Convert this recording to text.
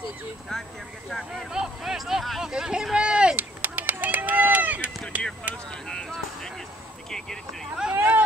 Go Cameron! You got to go near post on those. They can't get it to you.